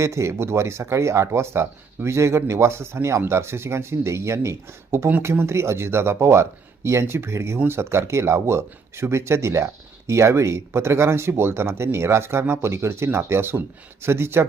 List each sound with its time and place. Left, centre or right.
0.0 s speech: right